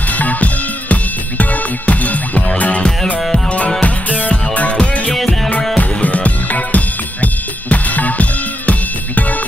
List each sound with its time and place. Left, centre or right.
0.2 s music: left
3.8 s music: left